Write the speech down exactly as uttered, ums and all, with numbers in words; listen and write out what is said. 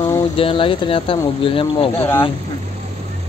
Mau jalan lagi ternyata mobilnya mogok nih.